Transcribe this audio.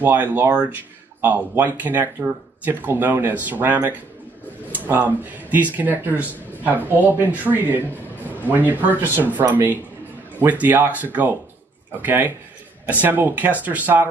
Large white connector, typical known as ceramic. These connectors have all been treated when you purchase them from me with Deoxo Gold, okay? Assemble with Kester solder.